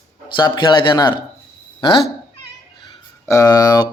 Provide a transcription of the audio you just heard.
साप खेळायला देणार. हां.